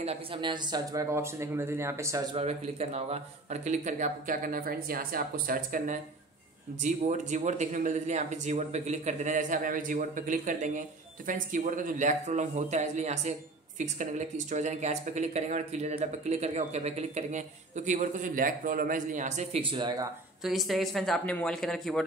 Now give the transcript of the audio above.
आपके सामने यहाँ से सर्च बार का ऑप्शन देखने को मिलता है, यहाँ पे सर्च बार पे क्लिक करना होगा और क्लिक करके आपको क्या करना है फ्रेंड्स, यहाँ से आपको सर्च करना है जी बोर्ड। जी बोर्ड देखने को मिलता है, यहाँ पे जी बोर्ड पे क्लिक कर देना है। जैसे आप यहाँ पे जी बोर्ड पे क्लिक कर देंगे तो फ्रेंड्स कीबोर्ड का जो लैग प्रॉब्लम होता है इसलिए यहाँ से फिक्स करने के लिए storage and cash पे क्लिक करेंगे और क्लियर डाटा पे क्लिक करके ओके पे क्लिक करेंगे तो कीबोर्ड का जो लैग प्रॉब्लम है इसलिए यहाँ से फिक्स हो जाएगा। तो इस तरीके से फ्रेंड्स आपने मोबाइल के अंदर कीबोर्ड।